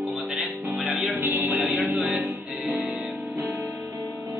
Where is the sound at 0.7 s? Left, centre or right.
Right.